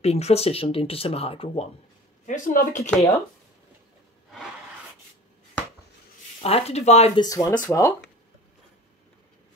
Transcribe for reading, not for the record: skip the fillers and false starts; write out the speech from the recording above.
Being transitioned into semi-hygral 1. Here's another Cattleya. I had to divide this one as well.